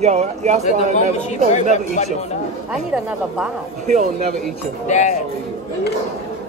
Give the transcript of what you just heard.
Yo, y'all saw I never, you don't never eat your food. I need another box. You don't never eat your food. That.